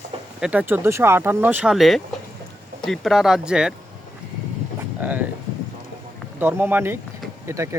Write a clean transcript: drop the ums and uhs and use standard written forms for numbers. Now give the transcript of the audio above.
এটা 1458 সালে ত্রিপুরা রাজ্যের ধর্মমানিক এটাকে।